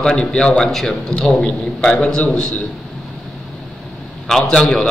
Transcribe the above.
烦你不要完全不透明，你50%。好，这样有了。